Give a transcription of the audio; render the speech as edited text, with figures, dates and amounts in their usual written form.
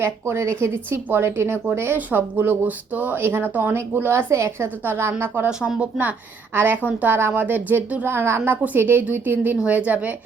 Pack করে রেখে দিচ্ছি পলিথিনে করে সবগুলো গোস্ত। এখানে তো অনেকগুলো আছে, একসাথে তো আর রান্না করা সম্ভব না। আর এখন তো আর আমাদের যেহেতু রান্না করছি এটাই 2-3 দিন হয়ে যাবে।